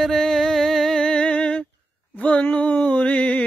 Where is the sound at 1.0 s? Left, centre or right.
Left.